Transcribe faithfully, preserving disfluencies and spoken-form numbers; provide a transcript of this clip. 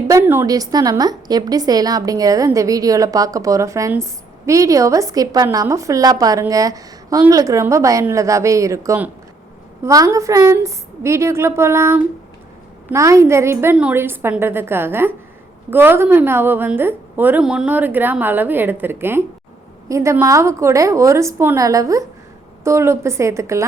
Ribbon noodles தான் நம்ம எப்படி செய்யலாம் அப்படிங்கிறத இந்த வீடியோவில் பார்க்க போகிறோம் ஃப்ரெண்ட்ஸ். வீடியோவை ஸ்கிப் பண்ணாமல் ஃபுல்லாக பாருங்கள், உங்களுக்கு ரொம்ப பயனுள்ளதாகவே இருக்கும். வாங்க ஃப்ரெண்ட்ஸ், வீடியோக்குள்ளே போகலாம். நான் இந்த ரிப்பன் நூடுல்ஸ் பண்ணுறதுக்காக கோதுமை மாவை வந்து ஒரு முந்நூறு கிராம் அளவு எடுத்திருக்கேன். இந்த மாவு கூட ஒரு ஸ்பூன் அளவு தூள் உப்பு சேர்த்துக்கலாம்.